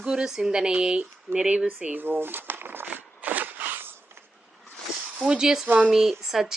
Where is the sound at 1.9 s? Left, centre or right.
Right.